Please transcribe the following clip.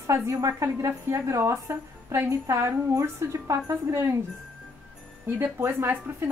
Fazia uma caligrafia grossa para imitar um urso de patas grandes. E depois, mais para o final